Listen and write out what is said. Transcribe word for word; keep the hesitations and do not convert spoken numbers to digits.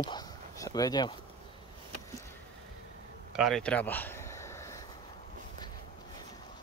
Să vedem care-i treaba.